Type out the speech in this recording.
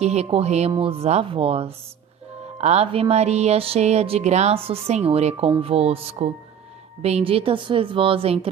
Que recorremos a vós. Ave Maria, cheia de graça, o Senhor é convosco. Bendita sois vós entre